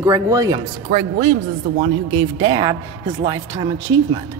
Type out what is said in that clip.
Gregg Williams. Gregg Williams is the one who gave Dad his lifetime achievement.